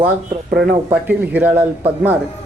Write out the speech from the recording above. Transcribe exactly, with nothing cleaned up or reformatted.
Wagh, Pranab Patil, Hiralal Padmar.